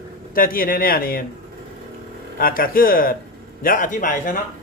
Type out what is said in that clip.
แต่ที่แน่ๆนี่ ก็คือ เดี๋ยวอธิบายซะเนาะ